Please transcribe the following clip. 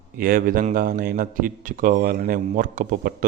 ఏ విధంగానైనా తీర్చుకోవాలనే మూర్ఖపు పట్టుదల.